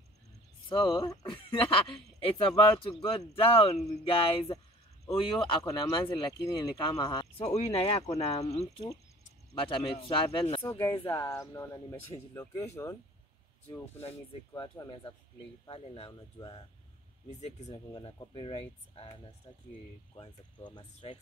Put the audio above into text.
So it's about to go down, guys. Huyu ako na manzi lakini ni kama so huyu na yeye ako na mtu but ame travel. So guys, mnaona nimechange location juu kuna music watu wameanza kuplay pale, na unajua music zinakuanga na copyrights, na sitaki kuanza kupewa ma strikes.